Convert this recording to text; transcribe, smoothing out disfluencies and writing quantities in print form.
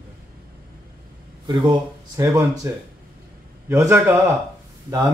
그리고 세 번째, 여자가